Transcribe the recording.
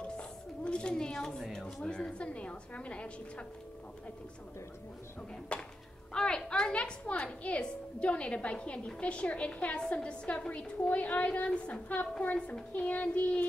Losing nails. Losing some nails here. I'm going to actually tuck, oh, I think some of those. Okay. All right, our next one is donated by Candy Fisher. It has some Discovery toy items, some popcorn, some candy.